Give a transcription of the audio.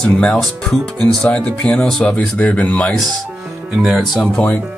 And mouse poop inside the piano, so obviously there have been mice in there at some point.